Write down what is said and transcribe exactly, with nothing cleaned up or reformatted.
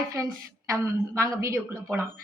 Friends, நம் வாங்க வீடியோக்குள்ளே போகலாம்.